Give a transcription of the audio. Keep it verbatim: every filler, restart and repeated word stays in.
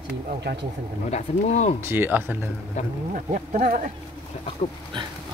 ជីអងចោលជាងសិន ដាក់សិនមក ជាអស់សិនលើ ញាក់ទៅណា អគុប។